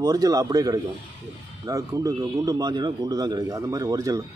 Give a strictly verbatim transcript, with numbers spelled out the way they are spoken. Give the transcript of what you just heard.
Original அப்படியே கிடைக்கும். நான் குண்டு குண்டு மாஞ்சினா குண்டு தான் கிடைக்கும். அந்த மாதிரி ஒரிஜினல்.